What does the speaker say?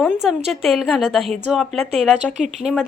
2 चमचे तेल घालत आहे, जो आपल्या तेलाच्या किटलीमध्ये.